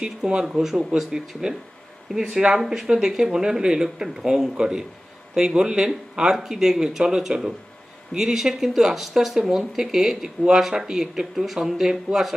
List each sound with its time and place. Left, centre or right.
0.0 s speech: centre
0.6 s speech: centre
6.3 s speech: centre